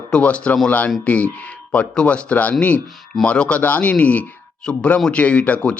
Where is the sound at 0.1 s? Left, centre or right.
Centre.